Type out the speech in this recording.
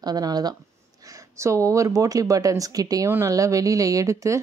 அதனால தான். ஸோ ஒவ்வொரு போட்லி பட்டன்ஸ் கிட்டேயும் நல்லா வெளியில் எடுத்து.